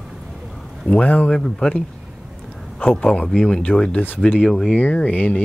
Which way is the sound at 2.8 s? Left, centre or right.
Centre.